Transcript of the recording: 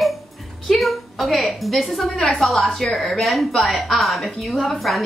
Cute. Okay, this is something that I saw last year at Urban, but if you have a friend that